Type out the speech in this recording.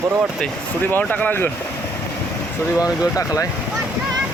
बरं वाटतंय. सुरी भावून टाकला गळ, सुरी भावून गळ टाकलाय.